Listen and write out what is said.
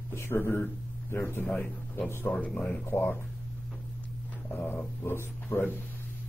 Distributor there tonight. They'll start at 9 o'clock. They'll spread.